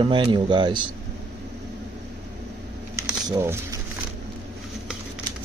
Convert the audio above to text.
Manual, guys. So.